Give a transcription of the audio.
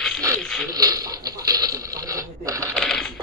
确实违法的话，警方将会对他采取。